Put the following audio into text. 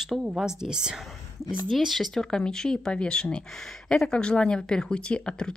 Что у вас здесь? Здесь шестерка мечей и повешенный. Это как желание, во-первых, уйти от